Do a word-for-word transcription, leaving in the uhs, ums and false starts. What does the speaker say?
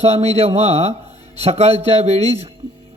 स्वामी जेव्हा सकाळच्या वेळीच.